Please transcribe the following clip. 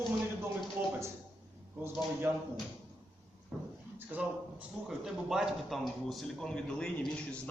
Невідомий хлопець, якого звали Ян У. Сказав: "Слухай, у тебе батько там в Силіконовій долині, він щось знає.